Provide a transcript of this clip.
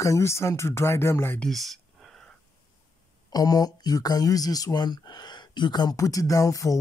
Can use sun to dry them like this. Omo, you can use this one. You can put it down for.